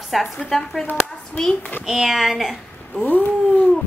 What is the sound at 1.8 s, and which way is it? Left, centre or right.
A child's voice, centre.